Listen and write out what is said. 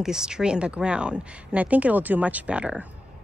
This tree in the ground, and I think it'll do much better.